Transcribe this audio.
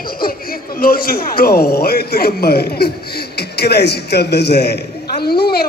No, è che me. Che è 76? Al numero